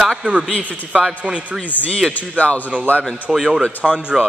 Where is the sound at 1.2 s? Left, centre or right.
Centre.